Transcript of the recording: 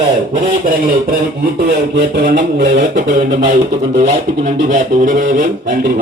உதவிக்கரங்களை பிறருக்கு ஈட்டுவதற்கு ஏற்ற வண்ணம் உங்களை வளர்த்துக் கொள்ள வேண்டுமாய் கொண்டு வாய்ப்புக்கு நன்றி பாராட்டி விடுபடுகிறேன். நன்றி.